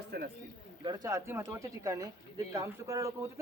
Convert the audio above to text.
नसतील. गडच्या अति महत्वाच्या ठिकाणी जे कामचुकार लोक होते.